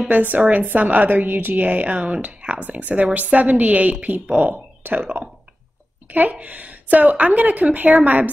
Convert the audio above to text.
Campus or in some other UGA-owned housing. So there were 78 people total. Okay, so I'm going to compare my